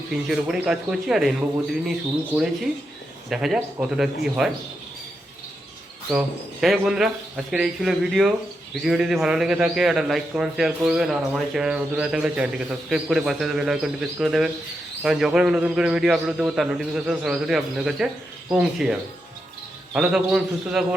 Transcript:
ফিঞ্চের উপরেই কাজ করছি আর রেনবো বদ্রি নিয়ে শুরু করেছি, দেখা যাক কতটা কী হয়। তো যাই হোক বন্ধুরা, আজকের এই ছিল ভিডিও। ভিডিওটি যদি ভালো লেগে থাকে একটা like, comment, share করবেন। আর আমার এই চ্যানেল নতুন হয়ে থাকলে চ্যানেলটিকে সাবস্ক্রাইব করে পাশে বেল আইকনটি প্রেস করে দেবেন, কারণ যখন আমি নতুন করে ভিডিও আপলোড দেবো তার নোটিফিকেশান সরাসরি আপনাদের কাছে পৌঁছে যাবে। ভালো থাকুন, সুস্থ থাকুন।